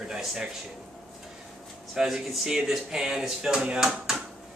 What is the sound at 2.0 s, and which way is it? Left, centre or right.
Speech, centre.